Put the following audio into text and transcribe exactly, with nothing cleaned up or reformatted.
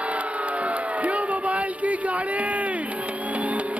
क्यों मोबाइल की गाड़ी?